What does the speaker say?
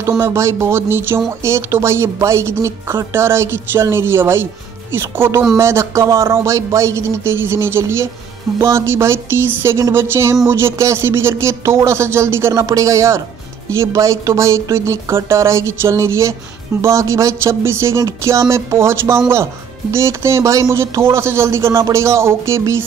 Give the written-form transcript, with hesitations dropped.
तो मैं भाई बहुत नीचे हूँ। एक तो भाई ये बाइक इतनी खटारा है कि चल नहीं रही है भाई, इसको तो मैं धक्का मार रहा हूँ भाई, बाइक इतनी तेज़ी से नहीं चल रही है। बाकी भाई 30 सेकंड बचे हैं, मुझे कैसे भी करके थोड़ा सा जल्दी करना पड़ेगा यार। ये बाइक तो भाई एक तो इतनी खटारा है कि चल नहीं रही है। बाकी भाई 26 सेकंड, क्या मैं पहुंच पाऊंगा? देखते हैं भाई, मुझे थोड़ा सा जल्दी करना पड़ेगा। ओके 20।